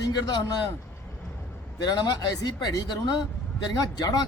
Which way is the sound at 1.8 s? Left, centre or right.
Left.